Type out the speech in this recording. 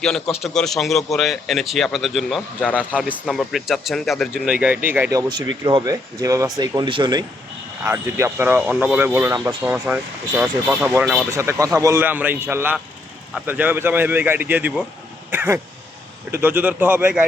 অনেক কষ্ট করে সংগ্রহ করে এনেছি আপনাদের জন্য। যারা service number plate চাচ্ছেন তাদের জন্য এই গাড়িটি অবশ্যই বিক্রি হবে যেভাবে আছে এই কন্ডিশনেই। আর যদি আপনারা অন্যভাবে বলেন, আমরা সরাসরি কথা বলেন, আমাদের সাথে কথা বললে আমরা ইনশাল্লাহ আপনার যেভাবে চাবেন সেভাবে এই গাড়িটি দিয়ে দিব। একটু ধৈর্য ধরতে হবে গাড়ি।